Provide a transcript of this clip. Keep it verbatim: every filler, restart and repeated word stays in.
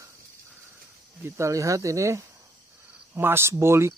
Kita lihat ini Mas Boli.